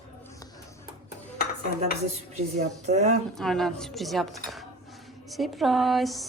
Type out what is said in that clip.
Selda bize sürpriz yaptı. Aynen, sürpriz yaptık. Surprise.